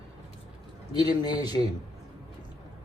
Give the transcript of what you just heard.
Dilimleyeceğim.